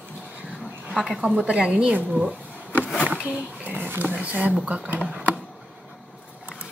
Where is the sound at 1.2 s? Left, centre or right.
Right.